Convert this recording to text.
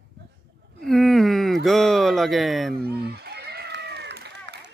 Goal again.